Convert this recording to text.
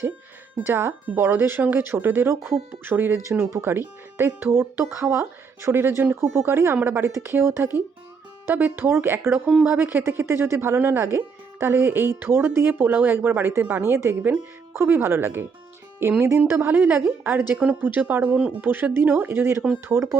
যা বড়দের সঙ্গে ছোটদেরও খুব শরীরের জন্য উপকারী। তাই থোড় তো খাওয়া শরীরের জন্য খুব উপকারী, আমরা বাড়িতে খেয়েও থাকি। তবে থোড় একরকমভাবে খেতে খেতে যদি ভালো না লাগে, তাহলে এই থোড় দিয়ে পোলাও একবার বাড়িতে বানিয়ে দেখবেন, খুবই ভালো লাগে। এমনি দিন তো ভালোই লাগে, আর যে কোনো পুজো পার্বণ উপোসের দিনও যদি এরকম থোড়।